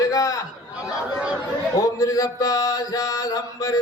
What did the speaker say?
का? ओम श्री सप्ताशांबरी.